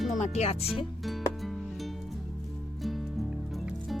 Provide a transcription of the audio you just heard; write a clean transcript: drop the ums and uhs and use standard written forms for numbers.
মাটি আছে।